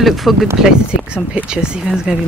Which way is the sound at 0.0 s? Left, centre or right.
Centre.